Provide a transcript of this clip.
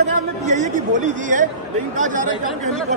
आपने PIA की बोली दी है, लेकिन कहा जा रहा है कि आपके।